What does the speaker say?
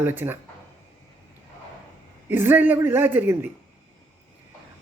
ఆలోచన. ఇజ్రాయెల్లో కూడా ఇలా జరిగింది.